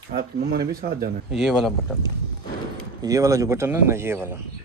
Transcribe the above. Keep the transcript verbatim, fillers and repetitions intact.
आपकी मम्मा ने भी साथ जाना है। ये वाला बटन, ये वाला जो बटन है ना, ये वाला।